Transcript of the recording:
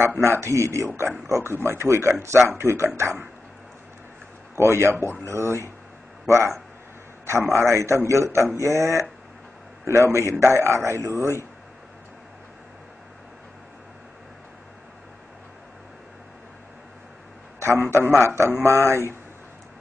รับหน้าที่เดียวกันก็คือมาช่วยกันสร้างช่วยกันทำก็อย่าบ่นเลย ว่า ทำอะไรตั้งเยอะตั้งแยะ แล้วไม่เห็นได้อะไรเลย ทำตั้งมากตั้งมาย